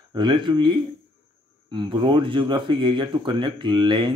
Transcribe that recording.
Relatively broad geographic area to connect.